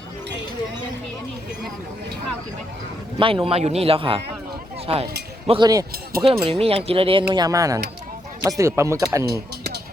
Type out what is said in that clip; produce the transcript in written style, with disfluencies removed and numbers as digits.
ไม่หนูมาอยู่นี่แล้วค่ะ ใช่ เมื่อคืนนี้มันมีหยังกินเลยเด้หนูยามานั่น มาสืบปลาหมึกกับอัน